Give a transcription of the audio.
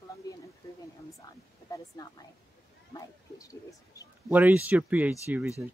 Colombian and Peruvian Amazon, but that is not my PhD research. What is your PhD research?